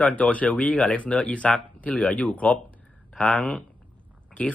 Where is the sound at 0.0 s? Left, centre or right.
Left.